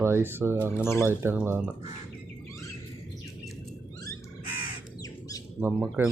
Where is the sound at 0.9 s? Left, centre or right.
Left.